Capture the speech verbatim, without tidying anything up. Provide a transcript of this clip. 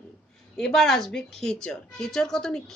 এবার আসবে খেচর। খেচর কত?